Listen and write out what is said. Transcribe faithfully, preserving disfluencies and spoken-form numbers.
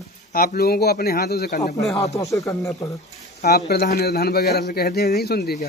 आप लोगों को अपने हाथों से करना अपने हाथों से करने पड़ता। आप प्रधान प्रधान वगैरह से कहते हैं, नहीं सुनती क्या?